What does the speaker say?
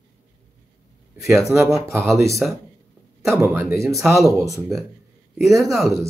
Fiyatına bak, pahalıysa tamam anneciğim sağlık olsun de. İleride alırız.